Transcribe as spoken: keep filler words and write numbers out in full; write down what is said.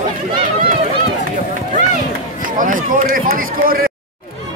Falli scorrere, falli scorrere.